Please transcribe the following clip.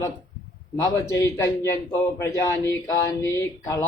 నవ చైతన్యంతో ప్రజానీకాన్ని కళ.